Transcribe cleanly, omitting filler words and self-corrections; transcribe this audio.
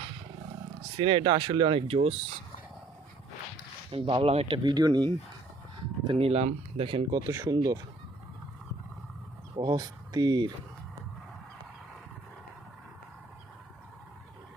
সিনারিটা আসলে অনেক জোস। আমি ভাবলাম একটা ভিডিও নিই, তো নিলাম। দেখেন কত সুন্দর, অস্থির।